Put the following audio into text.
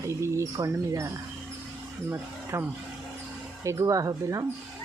ఇది ఈ కొండ మీద మొత్తం ఎగువ అహోబిలం.